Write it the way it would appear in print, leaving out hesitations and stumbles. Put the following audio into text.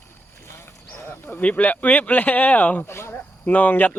วิบแล้ววิบแล้ว น้องยัด